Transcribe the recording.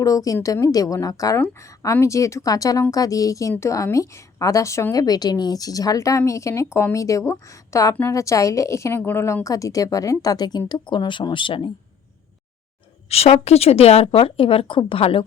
গুঁড়োও কিন্তু আমি দেবো না, কারণ আমি যেহেতু কাঁচা লঙ্কা দিয়েই কিন্তু আমি আদার সঙ্গে বেটে নিয়েছি। ঝালটা আমি এখানে কমই দেব, তো আপনারা চাইলে এখানে গুঁড়ো লঙ্কা দিতে পারেন, তাতে কিন্তু কোনো সমস্যা নেই। সব কিছু দেওয়ার পর এবার খুব ভালো।